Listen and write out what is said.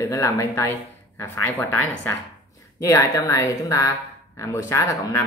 Đừng có làm bên tay phải qua trái là sai. Như vậy trong này thì chúng ta 16 ta cộng 5.